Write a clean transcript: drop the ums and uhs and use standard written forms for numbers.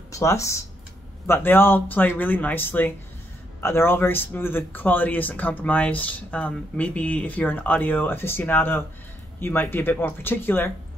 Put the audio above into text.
Plus, but they all play really nicely. They're all very smooth, the quality isn't compromised. Maybe if you're an audio aficionado, you might be a bit more particular.